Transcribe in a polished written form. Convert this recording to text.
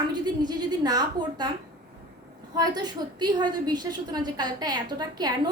আমি যদি নিজে যদি না পরতাম হয়তো সত্যিই হয়তো বিশ্বাস হতো না যে কালারটা এতটা কেন।